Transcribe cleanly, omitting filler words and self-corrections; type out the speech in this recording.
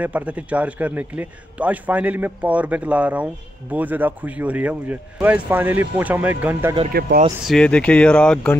पड़ते the charge करने के लिए। तो आज फाइनली मैं पावर बैंक ला रहा हूँ, बहुत ज़्यादा खुशी हो रही है मुझे। गाइस फाइनली पहुँचा मैं घंटाघर के पास। ये देखिए ये रहा।